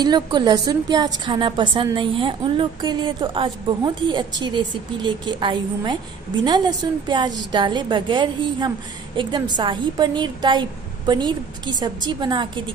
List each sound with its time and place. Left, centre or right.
0.0 s a woman's voice: centre